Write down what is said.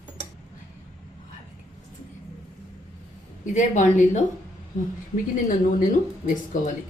ఇదే బాండ్లీలో మిగిలిన నూనెను వేసుకోవాలి.